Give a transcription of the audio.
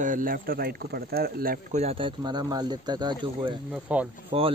Left और right को पड़ता है। लेफ्ट को जाता है तुम्हारा मालदेवता का जो वो है फॉल।